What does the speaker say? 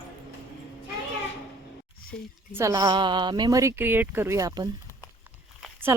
चला, memory create करूया आपण. चला.